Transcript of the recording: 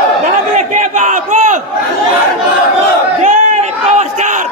బాబుకే Babu, Jai power star.